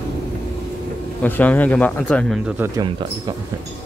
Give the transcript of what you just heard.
我相信个嘛，在门都点不到一个。